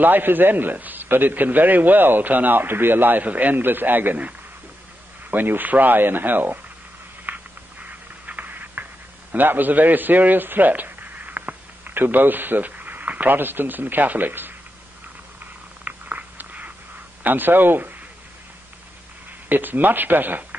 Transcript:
Life is endless, but it can very well turn out to be a life of endless agony when you fry in hell. And that was a very serious threat to both Protestants and Catholics. And so it's much better.